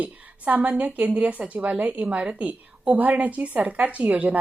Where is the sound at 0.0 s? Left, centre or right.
Right.